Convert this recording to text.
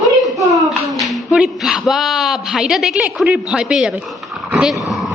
ওরে বাবা, ভাইরা দেখলে এক্ষুনি ভয় পেয়ে যাবে।